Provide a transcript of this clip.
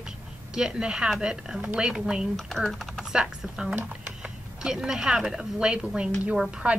Get in the habit of labeling, or saxophone, get in the habit of labeling your project.